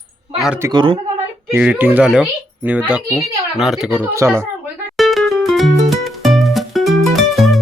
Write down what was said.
आरती करू, एडिटिंग झाल्यावर नैवेद्य दाखवू आणि आरती करू. चला.